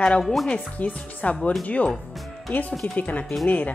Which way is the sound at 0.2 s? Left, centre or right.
Centre.